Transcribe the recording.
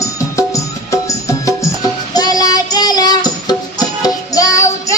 चला चला गाव.